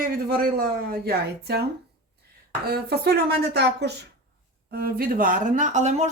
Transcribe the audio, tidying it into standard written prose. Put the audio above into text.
Я відварила яйця. Фасоля у мене також відварена, але можна.